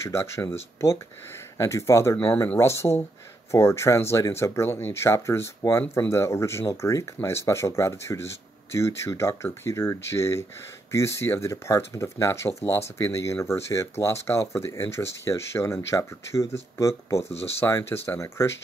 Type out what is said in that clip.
Introduction of this book, and to Father Norman Russell for translating so brilliantly chapters 1 from the original Greek. My special gratitude is due to Dr. Peter J. Busey of the Department of Natural Philosophy in the University of Glasgow for the interest he has shown in chapter 2 of this book, both as a scientist and a Christian.